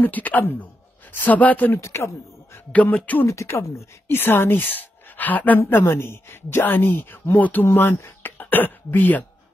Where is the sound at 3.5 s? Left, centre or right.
Left.